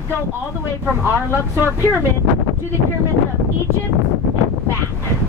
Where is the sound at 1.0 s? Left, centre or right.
Right.